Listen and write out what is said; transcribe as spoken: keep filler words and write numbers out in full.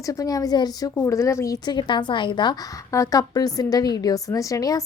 അപ്പോൾ ഞാൻ വിചാരിച്ചു കൂടുതൽ റീച്ച് കിട്ടാൻ സാധ്യത കപ്പിൾസിന്റെ വീഡിയോസ് എന്ന് വെച്ചിട്ടുണ്ടെങ്കിൽ.